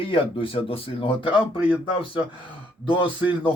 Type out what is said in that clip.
Приєднуйся до сильного. Трамп приєднався до сильного.